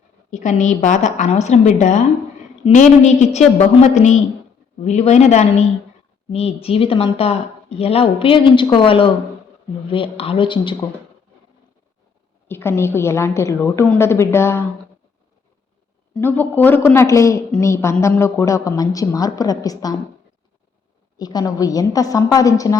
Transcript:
ఇక నీ బాధ అనవసరం బిడ్డా. నేను నీకిచ్చే బహుమతిని, విలువైన దానిని నీ జీవితమంతా ఎలా ఉపయోగించుకోవాలో నువ్వే ఆలోచించుకో. ఇక నీకు ఎలాంటి లోటు ఉండదు బిడ్డా. నువ్వు కోరుకున్నట్లే నీ బంధంలో కూడా ఒక మంచి మార్పు రప్పిస్తాను. ఇక నువ్వు ఎంత సంపాదించినా.